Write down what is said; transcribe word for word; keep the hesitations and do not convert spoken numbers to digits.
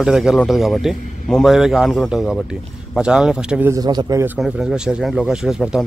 దగ్గరలో ఉంటుంది కాబట్టి, ముంబై హైవేకి ఆనుకుని ఉంటుంది కాబట్టి. మా ఛానల్ని ఫస్ట్ విజిట్ చేసుకొని సబ్స్క్రైబ్ చేసుకోండి, ఫ్రెండ్స్గా షేర్ చేయండి. లోకల్ స్టూడియోస్ పెడతా.